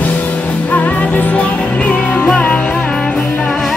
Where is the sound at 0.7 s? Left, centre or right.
Left.